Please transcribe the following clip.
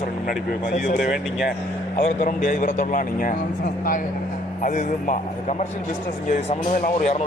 முன்னாடி போய் உட்காந்து இது இவரை வேண்டிங்க, அவரை தொட முடியாது, இவரை தொடலாம் நீங்கள். அது இதுமா, அது கமர்ஷியல் பிஸ்னஸ். இங்கே சம்மந்தமே இல்லாமல் ஒரு 200.